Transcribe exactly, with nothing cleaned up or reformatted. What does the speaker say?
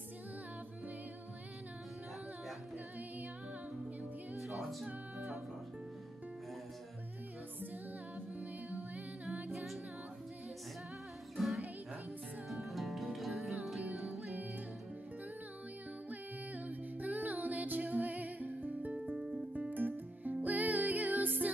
Still love me when I'm no Ja, ja, longer young and Flot, beautiful? Flot, flot. Øh, Will you still love me when I got nothing but my aching soul? I know you will, I know you will, I know that you will. Will you still?